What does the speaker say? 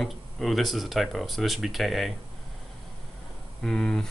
Oh, this is a typo, so this should be Ka.